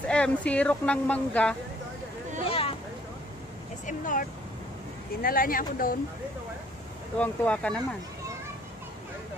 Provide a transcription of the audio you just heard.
SM, sirok ng mangga. Yeah. SM North. Dinala niya ako doon. Tuwang-tuwa ka naman.